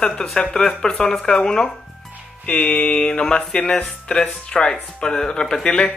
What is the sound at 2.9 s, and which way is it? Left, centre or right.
Speech, centre.